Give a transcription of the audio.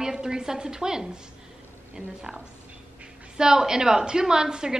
We have 3 sets of twins in this house. So in about 2 months, they're going